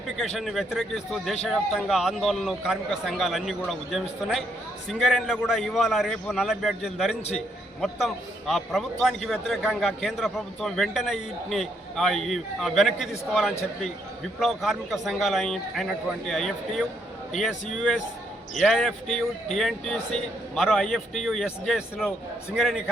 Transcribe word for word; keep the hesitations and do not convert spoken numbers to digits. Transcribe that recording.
Notification వ్యతిరేకిస్తూ దేశవ్యాప్తంగా ఆందోళనలు కార్మిక సంఘాలన్నీ కూడా ఉద్యమిస్తున్నాయి. సింగరేణిలో కూడా ఇవాళ రేపు నల్ల బ్యాడ్జీలు ధరించి మొత్తం ఆ ప్రభుత్వానికి వ్యతిరేకంగా కేంద్ర ప్రభుత్వం వెంటనే వీటిని ఆ, ఈ, ఆ, వెనక్కి తీసుకోవాలని చెప్పి విప్లవ కార్మిక సంఘాలు అయి- అయినటువంటి IFTU, TSUS, AIFTU, TNTUC, మరో ఐఎఫ్టియు, ఎస్జేఎస్లో సింగరేణి.